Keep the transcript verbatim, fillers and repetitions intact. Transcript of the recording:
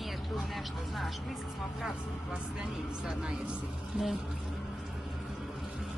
Nije tu nešto, znaš, mislili smo praviti plastenik sad na jesen. Ne.